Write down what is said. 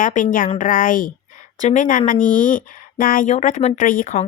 เป็นอย่างไร จนไม่นานมานี้ นายกรัฐมนตรีของ